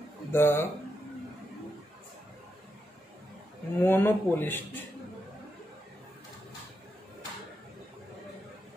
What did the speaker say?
The monopolist.